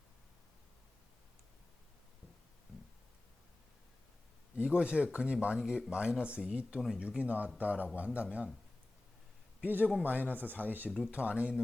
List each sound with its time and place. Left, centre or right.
4.5 s a man's voice: centre
6.7 s speech: centre
7.2 s speech: right
9.6 s speech: right